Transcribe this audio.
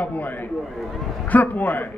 Way. Triple A.